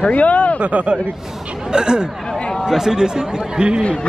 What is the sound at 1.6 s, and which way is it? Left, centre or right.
Speech, right.